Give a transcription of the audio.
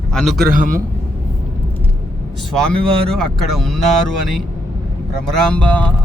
అనుగ్రహము. స్వామివారు అక్కడ ఉన్నారు అని, భ్రమరాంబ.